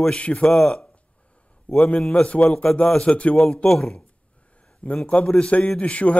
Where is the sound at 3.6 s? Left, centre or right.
Centre.